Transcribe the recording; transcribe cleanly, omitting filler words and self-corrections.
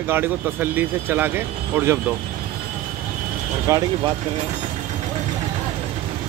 गाड़ी को तसल्ली से चला के और जब दो। और गाड़ी की बात करें।